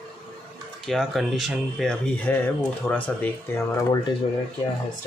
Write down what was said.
क्या कंडीशन पे अभी है वो थोड़ा सा देखते हैं। हमारा वोल्टेज वगैरह क्या है।